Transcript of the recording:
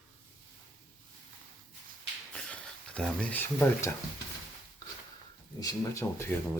그 다음에 신발장. 이 신발장 어떻게 하는 거지?